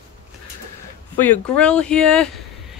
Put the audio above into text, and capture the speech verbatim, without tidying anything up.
For your grill here.